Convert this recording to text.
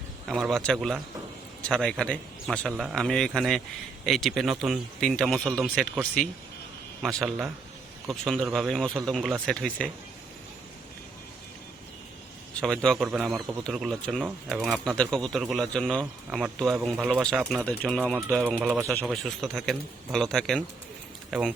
আমার বাচ্চাগুলা ছাড়া এখানে মাশাল্লাহ। আমিও এখানে এই টিপে নতুন তিনটা মুসলদম সেট করছি মাশাল্লাহ, খুব সুন্দরভাবে মুসলদমগুলা সেট হয়েছে। সবাই দোয়া করবেন আমার কবুতরগুলোর জন্য এবং আপনাদের কবুতরগুলোর জন্য আমার দোয়া এবং ভালোবাসা, আপনাদের জন্য আমার দোয়া এবং ভালোবাসা। সবাই সুস্থ থাকেন, ভালো থাকেন এবং।